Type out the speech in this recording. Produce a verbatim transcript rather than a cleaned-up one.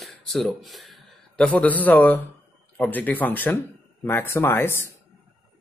zero. Therefore, this is our objective function, maximize.